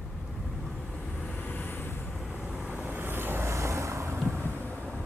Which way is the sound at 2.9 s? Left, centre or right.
Right.